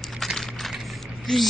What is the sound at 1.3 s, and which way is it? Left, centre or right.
Speech, centre.